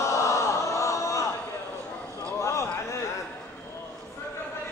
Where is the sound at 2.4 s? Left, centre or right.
Left.